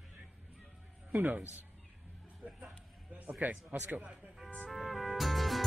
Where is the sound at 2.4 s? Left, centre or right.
Right.